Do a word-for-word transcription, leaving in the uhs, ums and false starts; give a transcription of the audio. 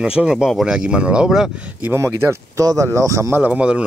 Nosotros nos vamos a poner aquí mano a la obra y vamos a quitar todas las hojas malas, vamos a dar una